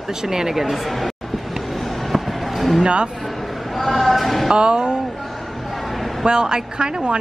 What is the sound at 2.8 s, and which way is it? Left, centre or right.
Speech, right.